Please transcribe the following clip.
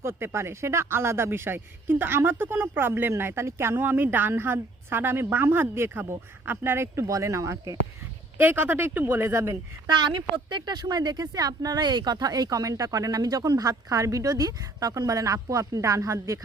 করতে পারে, সেটা আলাদা বিষয়, কিন্তু আমার তো কোনো প্রবলেম নাই। তাহলে কেন আমি ডান হাত ছাড়া আমি বাম হাত দিয়ে খাবো? আপনারা একটু বলেন আমাকে, এই কথাটা একটু বলে যাবেন। তা আমি প্রত্যেকটা সময় দেখেছি আপনারা এই কথা, এই কমেন্টটা করেন। আমি যখন ভাত খাওয়ার ভিডিও দিই তখন বলেন আপু আপনি ডান হাত দিয়ে।